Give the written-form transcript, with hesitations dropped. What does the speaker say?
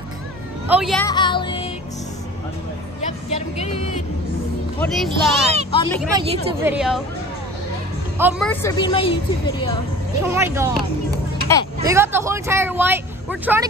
Oh yeah, Alex. Yep, get him good. What is that? I'm making my YouTube video. Oh, Mercer, be in my YouTube video. Oh my god. We got the whole entire white. We're trying to